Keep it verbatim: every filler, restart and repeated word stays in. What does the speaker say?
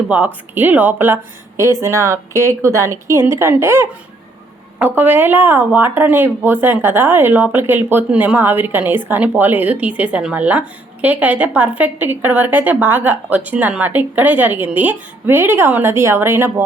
బాక్స్కి లోపల వేసిన కేకు దానికి. ఎందుకంటే ఒకవేళ వాటర్ అనేవి పోసాం కదా, లోపలికి వెళ్ళిపోతుందేమో ఆవిరికి అనేసి, కానీ పోలేదు, తీసేసాను. మళ్ళీ కేక్ అయితే పర్ఫెక్ట్గా ఇక్కడ వరకు అయితే బాగా వచ్చిందనమాట. ఇక్కడే జరిగింది. వేడిగా ఉన్నది ఎవరైనా.